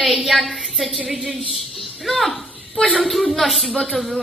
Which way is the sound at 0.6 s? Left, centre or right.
Centre.